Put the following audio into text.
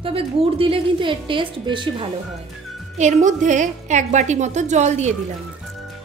তবে গুড় দিলে কিন্তু এর টেস্ট বেশি ভালো হয়। এর মধ্যে এক বাটি মতো জল দিয়ে দিলাম।